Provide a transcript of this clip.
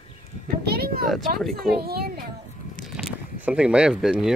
I'm getting That's pretty cool. Something might have bitten you.